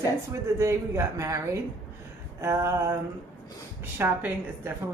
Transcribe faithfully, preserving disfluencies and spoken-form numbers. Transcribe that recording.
Since with the day we got married, um, shopping is definitely.